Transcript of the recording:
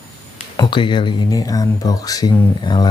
Oke, kali ini unboxing alat.